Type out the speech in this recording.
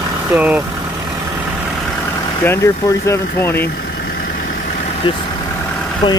So John Deere 4720, just playing.